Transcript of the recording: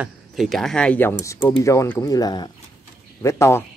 Thì cả hai dòng Scorbirol cũng như là Vector.